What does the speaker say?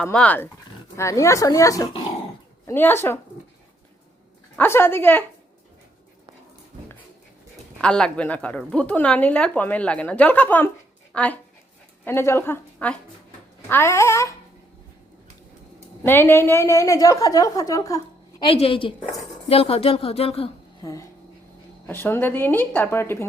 মাল। হ্যাঁ, নিয়ে আসো, নিয়ে আসো, নিয়ে আসো, আসো এদিকে। আর লাগবে না কারোর, ভূতু না নিলে আর পমের লাগে না। জল খা পম, আয় এনে জল খা, আয় আয় আয় আয়, নেই নেই নেই নেই নেই, জল খা, জল খা, জল খা, এই যে এই যে, জল খাও, জল খাও, জল খাও। হ্যাঁ, আর সন্ধে দিয়ে নি, তারপরে টিফিন।